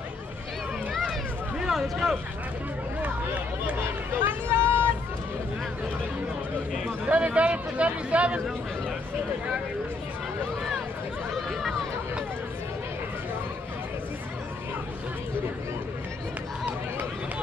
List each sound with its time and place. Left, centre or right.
1.7 s speech: centre
4.2 s vehicle: right
4.6 s vehicle: right
7.1 s speech: right